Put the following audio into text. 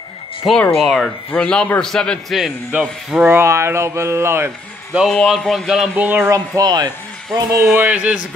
Forward for number 17, the pride of Ilangit, the one from Jalan Bunga Rampai, from Oasis.